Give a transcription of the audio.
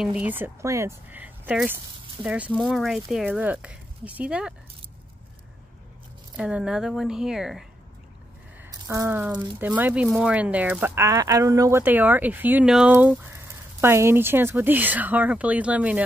In these plants, there's more right there. Look, you see that? And another one here. There might be more in there, but I don't know what they are. If you know by any chance what these are, please let me know.